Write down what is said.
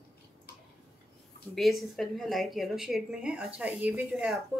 Base इसका जो है light yellow shade में है। अच्छा, ये भी जो है आपको